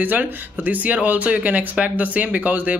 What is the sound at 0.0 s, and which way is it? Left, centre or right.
Speech, right.